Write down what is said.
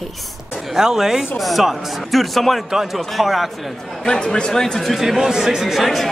LA sucks. Dude, someone got into a car accident. We're split into two tables, 6 and 6.